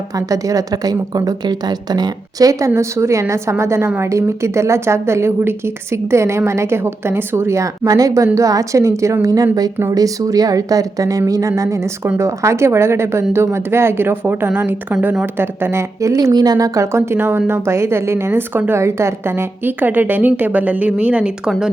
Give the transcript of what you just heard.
ಅಂತ ದೇವ್ರ ಹತ್ರ ಕೈ ಮುಕ್ಕೊಂಡು ಕೇಳ್ತಾ ಇರ್ತಾನೆ. ಚೇತನ್ ಸೂರ್ಯನ ಸಮಾಧಾನ ಮಾಡಿ ಮಿಕ್ಕಿದ್ದೆಲ್ಲ ಜಾಗದಲ್ಲಿ ಹುಡುಕಿ ಸಿಗ್ದೇನೆ ಮನೆಗೆ ಹೋಗ್ತಾನೆ ಸೂರ್ಯ. ಮನೆಗೆ ಬಂದು ಆಚೆ ನಿಂತಿರೋ ಮೀನನ್ ಬೈಕ್ ನೋಡಿ ಸೂರ್ಯ ಅಳ್ತಾ ಇರ್ತಾನೆ ಮೀನನ್ನ ನೆನೆಸ್ಕೊಂಡು. ಹಾಗೆ ಒಳಗಡೆ ಬಂದು ಮದ್ವೆ ಆಗಿರೋ ಫೋಟೋನ ನಿಂತ್ಕೊಂಡು ನೋಡ್ತಾ ಇರ್ತಾನೆ. ಎಲ್ಲಿ ಮೀನನ್ನ ಕಳ್ಕೊಂತೀನೋ ಅನ್ನೋ ಭಯದಲ್ಲಿ ನೆನೆಸ್ಕೊಂಡು ಅಳ್ತಾ ಇರ್ತಾನೆ. ಈ ಕಡೆ ಡೈನಿಂಗ್ ಟೇಬಲ್ ಅಲ್ಲಿ ಮೀನಾ ನಿಂತ್ಕೊಂಡು.